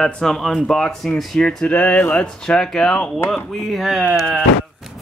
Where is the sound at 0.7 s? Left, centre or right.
Centre.